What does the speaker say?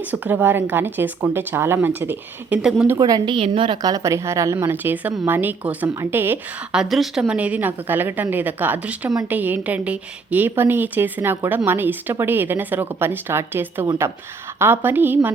శుక్రవారం కానీ చేసుకుంటే చాలా మంచిది. ఇంతకుముందు కూడా అండి ఎన్నో రకాల పరిహారాలను మనం చేసాం మనీ కోసం. అంటే అదృష్టం అనేది నాకు కలగటం లేదక్క. అదృష్టం అంటే ఏంటండి? ఏ పని చేసినా కూడా మన ఇష్టపడి ఏదైనా సరే ఒక పని స్టార్ట్ చేస్తూ ఉంటాం. ఆ పని మన